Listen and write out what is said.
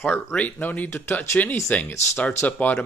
Heart rate, no need to touch anything. It starts up automatically.